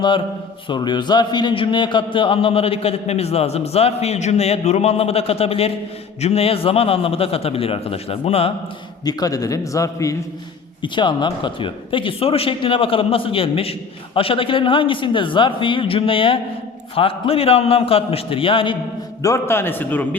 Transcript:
Soruluyor. Zarf fiilin cümleye kattığı anlamlara dikkat etmemiz lazım. Zarf fiil cümleye durum anlamı da katabilir, cümleye zaman anlamı da katabilir arkadaşlar. Buna dikkat edelim. Zarf fiil iki anlam katıyor. Peki soru şekline bakalım nasıl gelmiş? Aşağıdakilerin hangisinde zarf fiil cümleye farklı bir anlam katmıştır? Yani dört tanesi durum, bir